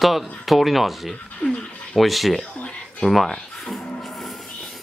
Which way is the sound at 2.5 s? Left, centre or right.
Left.